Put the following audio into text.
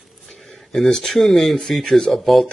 And there's two main features about